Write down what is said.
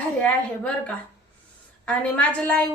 भारी आहे बरं का. आणि माझ्या लाईव्ह.